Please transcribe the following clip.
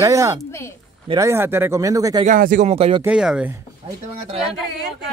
Mira, hija, te recomiendo que caigas así como cayó aquella vez. Ahí te van a traer.